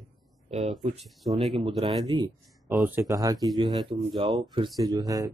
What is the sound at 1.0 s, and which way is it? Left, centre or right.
Speech, centre.